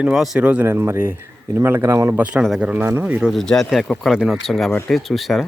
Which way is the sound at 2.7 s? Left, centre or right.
Right.